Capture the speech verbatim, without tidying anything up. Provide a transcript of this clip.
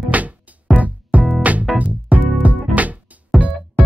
(no speech)